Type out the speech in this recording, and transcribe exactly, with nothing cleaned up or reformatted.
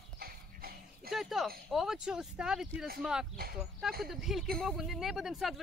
I to je to. Ovo ću ostaviti razmaknuto, tako da biljke mogu, ne, ne budem sad.